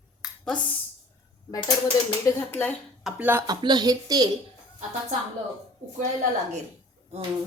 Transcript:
बस, बॅटरमध्ये मीठ घातलं आहे. आपलं हे तेल आता चांगलं उकळायला लागेल.